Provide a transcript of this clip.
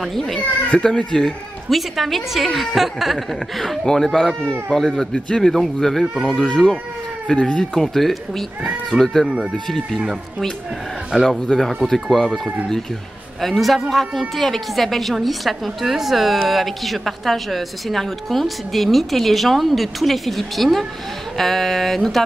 Oui. C'est un métier. Oui, c'est un métier. Bon, on n'est pas là pour parler de votre métier, mais donc vous avez pendant 2 jours fait des visites contées. Oui. Sur le thème des Philippines. Oui. Alors, vous avez raconté quoi à votre public ? Nous avons raconté avec Isabelle Genlis, la conteuse, avec qui je partage ce scénario de conte, des mythes et légendes de toutes les Philippines, notamment.